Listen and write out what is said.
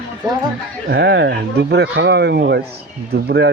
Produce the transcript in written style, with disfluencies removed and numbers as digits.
হ্যাঁ, দুপুরে খাবা হবে মোক আজ। দুপুরে।